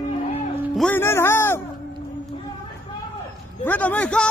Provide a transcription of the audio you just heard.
We need help. Vietnamese.